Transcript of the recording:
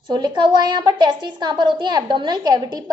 सो लिखा हुआ है यहाँ पर टेस्टिस कहाँ पर होती है, एब्डोमिनल कैविटी।